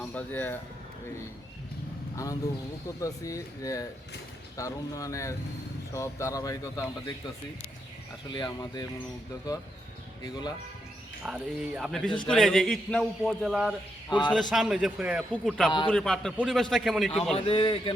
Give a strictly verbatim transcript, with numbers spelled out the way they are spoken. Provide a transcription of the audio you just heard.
আমরা যে এই আনন্দ উপভোগ করতেছি যে তার উন্নয়নের সব ধারাবাহিকতা আমরা দেখতেছি, আসলে আমাদের মনোমুগ্ধকর এগুলা। আর এই আপনি বিশেষ করে এই যে ইটনা উপজেলার পরিষদের সামনে যে পুকুরটা, পুকুরের পাড়টার পরিবেশটা কেমন একটু বলেন। আমাদের এখানে।